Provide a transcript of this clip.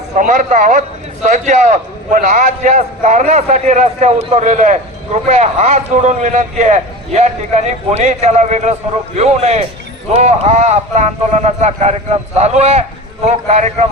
समर्थ आहोत, सज्ज आहोत. पण आज ज्या कारणासाठी रस्त्यावर उतरलेलो आहे, कृपया हात जोडून विनंती आहे, या ठिकाणी कोणी त्याला वेगळं स्वरूप देऊ नये. जो हा आपला आंदोलनाचा कार्यक्रम चालू आहे, तो कार्यक्रम.